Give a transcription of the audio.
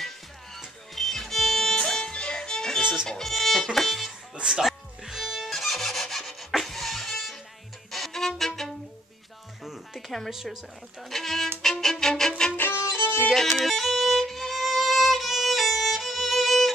This is horrible. Let's stop. The camera sure isn't look done. You get your.